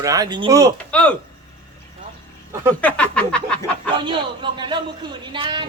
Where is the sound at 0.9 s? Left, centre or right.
Centre.